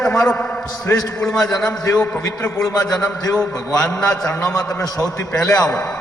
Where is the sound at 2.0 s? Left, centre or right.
Left.